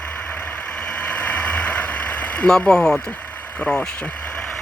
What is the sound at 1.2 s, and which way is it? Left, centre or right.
Vehicle, centre.